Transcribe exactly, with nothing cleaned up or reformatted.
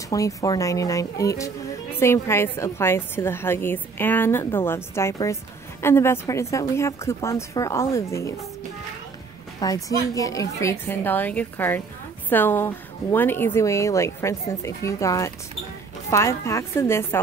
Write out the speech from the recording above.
twenty-four ninety-nine each. Same price applies to the Huggies and the Luvs diapers. And the best part is that we have coupons for all of these. Buy two, get a free ten dollar gift card. So one easy way, like for instance, if you got five packs of this, that